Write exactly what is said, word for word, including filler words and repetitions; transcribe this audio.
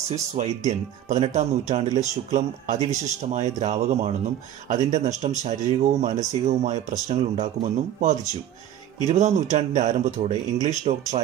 Swiss വൈദ്യൻ പതിനെട്ടാം നൂറ്റാണ്ടിലെ ശുക്ലം അതിവിശിഷ്ടമായ ദ്രാവകമാണെന്നും അതിന്റെ നഷ്ടം ശാരീരികവും മാനസികവുമായ പ്രശ്നങ്ങൾ ഉണ്ടാക്കുമെന്നും വാദിച്ചു. ഇരുപതാം നൂറ്റാണ്ടിന്റെ ആരംഭത്തോടെ ഇംഗ്ലീഷ് ഡോക്ടറായ.